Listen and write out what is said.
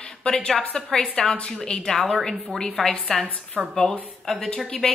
But it drops the price down to $1.45 for both of the turkey bacon.